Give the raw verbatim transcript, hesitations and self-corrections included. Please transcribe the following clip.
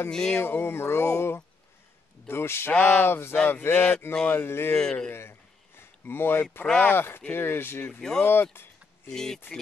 Не умру, душа в заветной лире. Мой прах переживет и.